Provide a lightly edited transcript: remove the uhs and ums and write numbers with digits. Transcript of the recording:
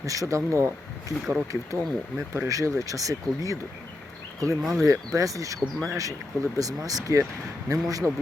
Нещодавно, кілька років тому, ми пережили часи ковіду, коли мали безліч обмежень, коли без маски не можна було.